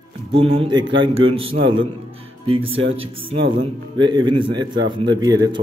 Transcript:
Bunun ekran görüntüsünü alın, bilgisayar çıktısını alın ve evinizin etrafında bir yere